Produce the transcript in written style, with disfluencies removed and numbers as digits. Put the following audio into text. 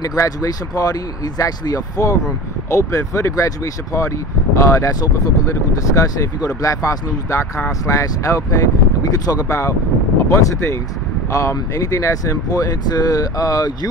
The graduation party is actually a forum open for the graduation party that's open for political discussion. If you go to blackfoxnews.com/lpay, and we could talk about a bunch of things. Anything that's important to you.